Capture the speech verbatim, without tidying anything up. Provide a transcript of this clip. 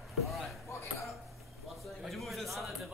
All right. Why'd you move to the side?